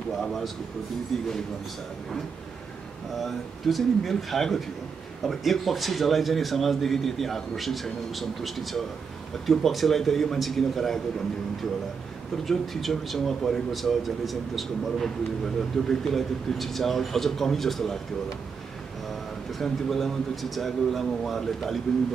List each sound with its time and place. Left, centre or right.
0.2 s speech: centre
3.2 s speech: centre
12.4 s speech: centre
19.6 s speech: centre